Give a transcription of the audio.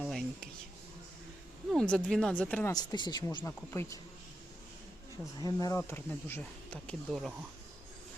Маленький. Ну, за 12, за 13 тисяч можна купити. Зараз генератор не дуже так і дорого.